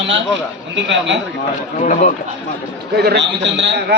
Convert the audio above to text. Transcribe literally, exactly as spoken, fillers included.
ముందుకు రా. రామచంద్ర.